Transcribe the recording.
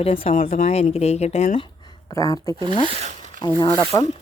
സമൃദ്ധമായി അനുഗ്രഹിക്കട്ടെ എന്ന് പ്രാർത്ഥിക്കുന്നു. അതിനോടൊപ്പം.